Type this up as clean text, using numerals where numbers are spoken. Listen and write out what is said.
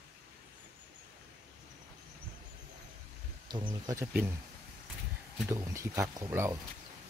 ตรงนี้ก็จะเป็น โดมที่พักของเรา